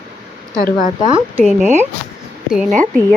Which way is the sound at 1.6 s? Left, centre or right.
Centre.